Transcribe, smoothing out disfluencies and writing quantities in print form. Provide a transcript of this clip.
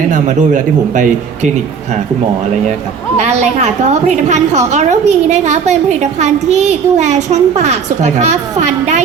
นะนำมาด้วยเวลาที่ผมไปคลินิกหาคุณหมออะไรเงี้ยครับ นั่นเลยค่ะ ก็ผลิตภัณฑ์ของ Oral-B นะคะ เป็นผลิตภัณฑ์ที่ดูแลช่องปากสุขภาพฟันได้